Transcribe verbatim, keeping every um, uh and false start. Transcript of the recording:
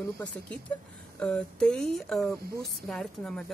Galiu pasakyti, tai bus vertinama.